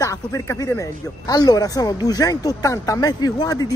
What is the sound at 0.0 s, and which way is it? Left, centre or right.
Speech, centre.